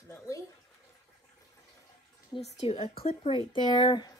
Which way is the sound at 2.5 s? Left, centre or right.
Left.